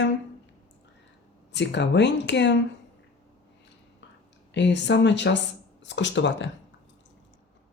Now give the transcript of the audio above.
Цікавеньке. І саме час скуштувати.